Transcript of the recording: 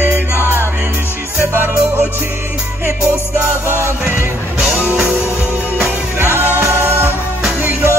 Námi, liší se barvou očí i postavami. Jdou k nám, nikdo.